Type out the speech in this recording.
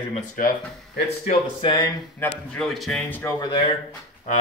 My stuff. It's still the same. Nothing's really changed over there.